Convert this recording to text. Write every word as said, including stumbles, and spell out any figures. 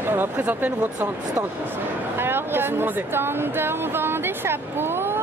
Euh, Présentez-nous votre stand. Alors, Qu'est-ce que vous vendez? Stand, on vend des chapeaux.